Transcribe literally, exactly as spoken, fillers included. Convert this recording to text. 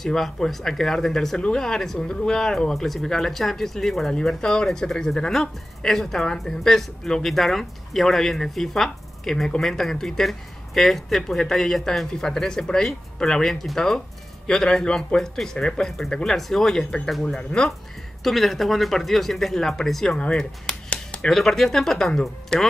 Si vas pues a quedarte en tercer lugar, en segundo lugar, o a clasificar a la Champions League o a la Libertadores, etcétera, etcétera. No, eso estaba antes en P E S, lo quitaron y ahora viene FIFA, que me comentan en Twitter que este pues detalle ya estaba en FIFA trece por ahí, pero lo habrían quitado y otra vez lo han puesto y se ve pues espectacular, se oye espectacular, ¿no? Tú mientras estás jugando el partido sientes la presión. A ver, el otro partido está empatando, tengo